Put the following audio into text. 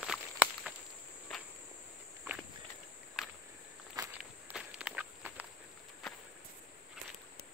(no speech)